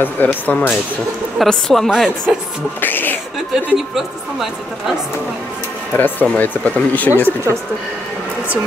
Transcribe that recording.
Расломается. Расломается. Это не просто сломается, это раз сломается. Раз сломается, потом еще несколько. Пожалуйста? Все.